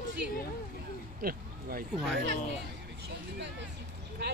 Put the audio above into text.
Wide.